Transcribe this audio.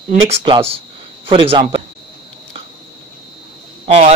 Next class, for example, or